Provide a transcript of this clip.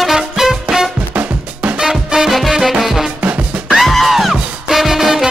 (no speech)